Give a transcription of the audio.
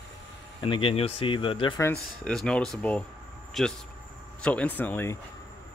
And again, you'll see the difference is noticeable just so instantly.